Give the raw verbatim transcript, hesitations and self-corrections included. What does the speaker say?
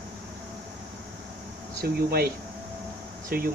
Suzumi. Suzumi.